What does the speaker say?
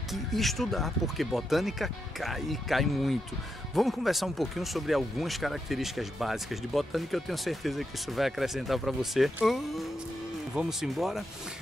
Que estudar, porque botânica cai e cai muito. Vamos conversar um pouquinho sobre algumas características básicas de botânica, eu tenho certeza que isso vai acrescentar para você. Vamos embora?